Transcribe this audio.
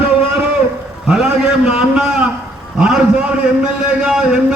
గారు, అలాగే మా అన్న 6 సార్లు ఎమ్మెల్యేగా.